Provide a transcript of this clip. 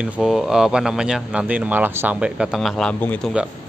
Info apa namanya, nanti malah sampai ke tengah lambung itu nggak.